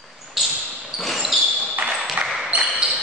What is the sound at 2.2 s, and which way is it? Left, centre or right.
Ping, centre.